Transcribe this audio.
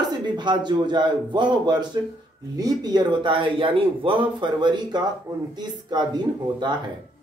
से विभाज्य हो जाए वह वर्ष लीप ईयर होता है, यानी वह फरवरी का 29 का दिन होता है।